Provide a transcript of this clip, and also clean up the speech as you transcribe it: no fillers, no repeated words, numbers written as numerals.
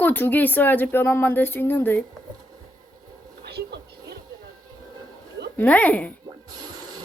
두 개 있어야지 뼈난 만들 수 있는데. 아, 이거 두 개로 변하는 네.